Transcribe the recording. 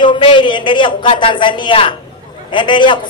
Hiyo meli endelea kukaa Tanzania, endelea.